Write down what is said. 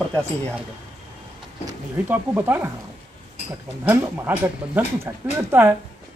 प्रत्याशी ही हार गए। मैं यही तो आपको बता रहा हूँ, गठबंधन महागठबंधन तो फैक्ट्री रखता है।